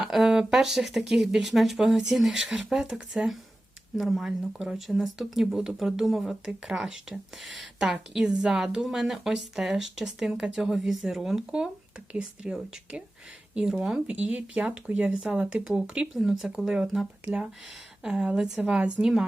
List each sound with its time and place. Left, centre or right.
0.0 s speech: centre
13.7 s a woman's voice: centre
19.0 s speech: right